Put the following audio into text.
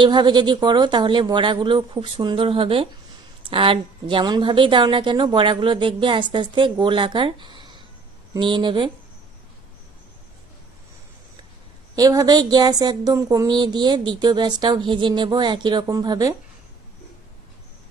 এভাবে যদি করো তাহলে বড়াগুলো খুব সুন্দর হবে। আর যেমনভাবেই দাও না কেন বড়াগুলো দেখবে আস্তে আস্তে গোল আকার নিয়ে নেবে। এভাবেই গ্যাস একদম কমিয়ে দিয়ে দ্বিতীয় ব্যাচটাও ভেজে নেব একই রকমভাবে।